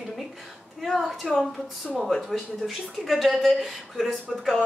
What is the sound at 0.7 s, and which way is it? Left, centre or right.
A woman's voice, centre.